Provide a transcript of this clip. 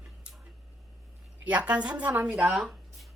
약간 삼삼합니다.